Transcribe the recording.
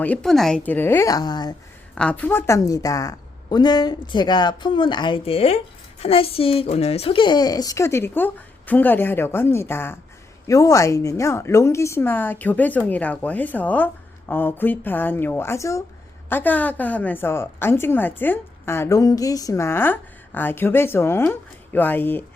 예쁜 아이들을 품었답니다. 오늘 제가 품은 아이들 하나씩 오늘 소개시켜드리고 분갈이 하려고 합니다. 요 아이는요, 롱기시마 교배종이라고 해서 구입한 요 아주 아가아가 하면서 앙증맞은 롱기시마 교배종 요 아이.